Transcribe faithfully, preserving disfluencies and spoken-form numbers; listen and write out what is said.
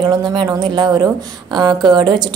ഒന്നും വേണമെന്നില്ല, ഒരു കേർഡ് വെച്ചിട്ട്.